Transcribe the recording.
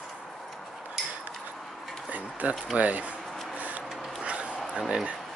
In that way. And in.